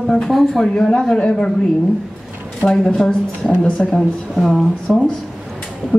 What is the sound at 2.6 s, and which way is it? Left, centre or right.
Speech, left.